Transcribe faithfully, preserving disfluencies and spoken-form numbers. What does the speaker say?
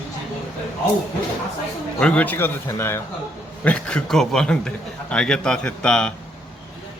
얼굴 찍어도 되나요? 왜 그 거부하는데? 알겠다, 됐다.